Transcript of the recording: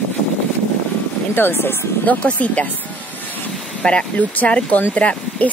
Entonces, dos cositas para luchar contra